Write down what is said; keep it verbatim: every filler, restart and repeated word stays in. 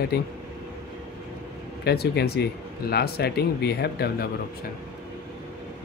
Setting. Friends, you can see last setting we have developer option.